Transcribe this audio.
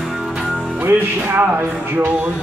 Wish I enjoyed.